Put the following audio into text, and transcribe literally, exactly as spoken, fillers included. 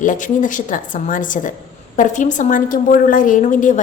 ലക്ഷ്മി നക്ഷത്ര സമ്മാനിച്ചത്. പെർഫ്യൂം സമ്മാനിക്കുമ്പോഴുള്ള രേണുവിന്റെ.